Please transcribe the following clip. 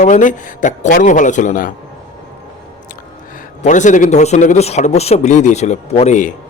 পারেনি, তার কর্ম ভালো ছিল না। পরে সেটা কিন্তু হরিশ্চন্দ্র কিন্তু সর্বস্ব বিলিয়ে দিয়েছিল পরে।